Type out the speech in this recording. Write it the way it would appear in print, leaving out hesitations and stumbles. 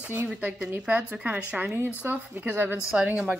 See, with like the knee pads, they're kind of shiny and stuff because I've been sliding in my